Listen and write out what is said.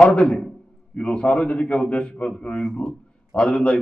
ವಾರದಲ್ಲಿ ಇದು ಸಾರ್ವಜನಿಕ ಉದ್ದೇಶಕ್ಕೋಸ್ಕರ ಇದು. ಆದ್ದರಿಂದ.